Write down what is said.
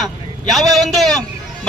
ಯಾವ ಒಂದು.